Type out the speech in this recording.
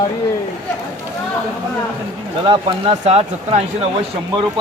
चला, 50, 60, 70, 80, 90, 100 रुपये.